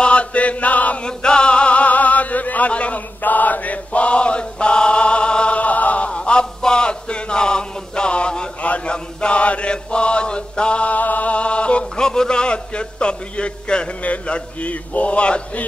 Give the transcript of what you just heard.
अब्बास नामदार अलमदार फौज था, अब्बास नामदार अलमदार फौज था। तो घबरा के तब ये कहने लगी वो।